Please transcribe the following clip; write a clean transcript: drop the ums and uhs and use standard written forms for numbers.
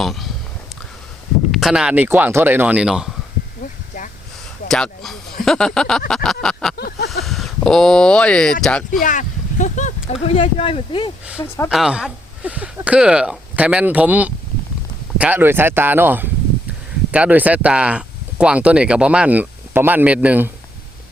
ขนาดนี้กว้างเท่าใดนอนนี่เนาะ จัก จัก โอ้ยจัก ไอ้ผู้ใหญ่จ้อยหมดสิเขาชอบ อ้าว คือถ้าแม่นผมกะโดยสายตาเนาะกะโดยสายตากว้างตัวนี้ก็ประมาณเมตรหนึ่ง